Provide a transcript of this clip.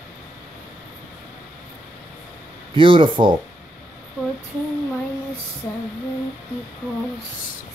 Beautiful. 14 minus 7 equals.